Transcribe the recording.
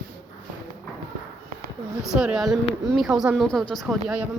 Sorry, ale Michał za mną cały czas chodzi, a ja wam